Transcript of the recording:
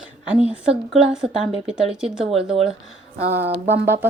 आणि हे सगळं असं तांब्या पितळेचे जवळजवळ बंबा.